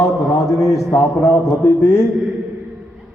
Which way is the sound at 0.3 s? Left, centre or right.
Left.